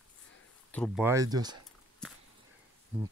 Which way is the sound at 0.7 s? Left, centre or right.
Centre.